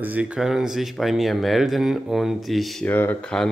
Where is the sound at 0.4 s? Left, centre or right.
Centre.